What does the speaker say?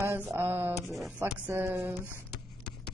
Because of the reflexive.